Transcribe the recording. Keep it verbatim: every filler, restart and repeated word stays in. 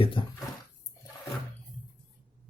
Это.